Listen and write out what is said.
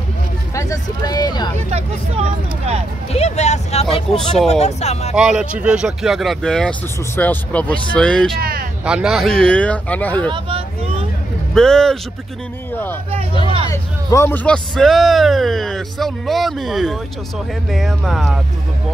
Faz assim pra ele, ó. Ih, tá com sono, cara. Ih, velho, ela tá com sono. Dançar, mas... Olha, te vejo aqui, agradece, sucesso pra vocês. A Narrie, a Narrie. Beijo, pequenininha. Beijo. Vamos você! Seu nome? Boa noite, eu sou Renena, tudo bom?